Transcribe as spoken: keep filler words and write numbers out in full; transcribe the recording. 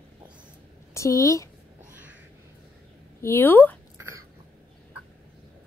T U.